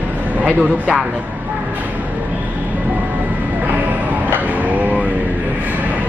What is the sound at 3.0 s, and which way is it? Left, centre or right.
Vehicle, right.